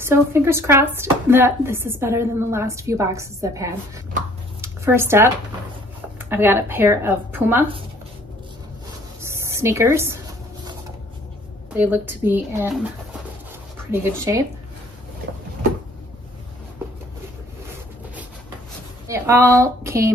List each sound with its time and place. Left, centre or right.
0.0 s speech: centre
4.6 s a sound: centre
6.1 s speech: centre
9.3 s a woman's voice: centre
11.7 s speech: centre
14.0 s speech: centre
19.0 s speech: centre